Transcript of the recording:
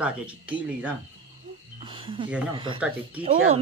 Raj ces tsis kib li na. Tsis yog nyob hauv tog raj ces kib thiab.